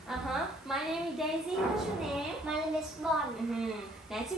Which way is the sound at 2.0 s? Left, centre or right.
Centre.